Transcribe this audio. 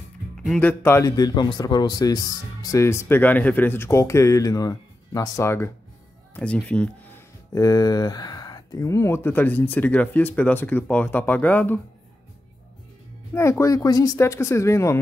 Um detalhe dele pra mostrar pra vocês, pra vocês pegarem referência de qual que é ele na saga. Mas enfim, tem um outro detalhezinho de serigrafia, esse pedaço aqui do power tá apagado. É, coisinha estética vocês veem no